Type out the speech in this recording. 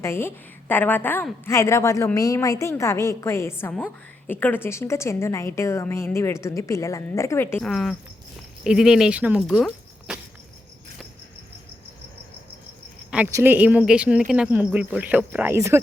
ఉంటాయి. తర్వాత హైదరాబాద్లో మేమైతే ఇంకా అవే ఎక్కువ చేస్తాము. ఇక్కడ వచ్చేసి ఇంకా చందు నైట్ మెహందీ పెడుతుంది పిల్లలందరికీ పెట్టి. ఇది నేను వేసిన ముగ్గు. యాక్చువల్లీ ఈ ముగ్గు వేసినందుకే నాకు ముగ్గుల పోటీలో ప్రైజ్.